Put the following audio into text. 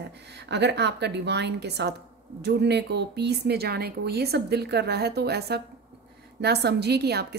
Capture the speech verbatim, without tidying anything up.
अगर आपका डिवाइन के साथ जुड़ने को, पीस में जाने को, ये सब दिल कर रहा है, तो ऐसा ना समझिए कि आपके।